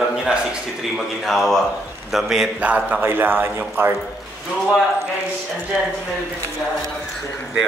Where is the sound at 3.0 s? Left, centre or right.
Right.